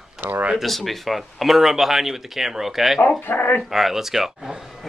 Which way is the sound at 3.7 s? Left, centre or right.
Centre.